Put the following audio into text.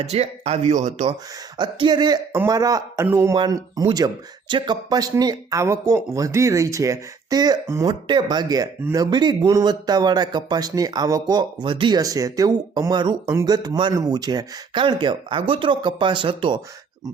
આજે આવ્યો હતો. અત્યારે અમારા અનુમાન મુજબ જે કપાસની આવકો વધી રહી છે તે મોટે ભાગે નબળી ગુણવત્તાવાળા કપાસની આવકો વધી હશે તેવું અમારું અંગત માનવું છે, કારણ કે આગોતરો કપાસ હતો.